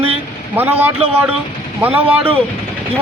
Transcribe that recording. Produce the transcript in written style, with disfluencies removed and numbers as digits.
మన వార్డులో వాడు మనవాడు.